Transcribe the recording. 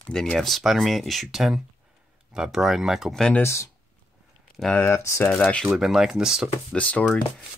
Then you have Spider-Man issue 10 by Brian Michael Bendis. Now I have to say I've actually been liking this story.